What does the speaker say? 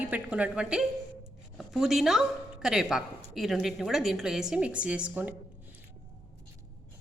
పెట్టుకున్నటువంటి పుదీనా, కరివేపాకు ఈ రెండింటిని కూడా దీంట్లో వేసి మిక్స్ చేసుకొని.